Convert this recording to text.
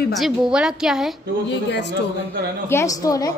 जी वो वाला क्या है? ये गैस स्टोव है। गैस स्टोव है।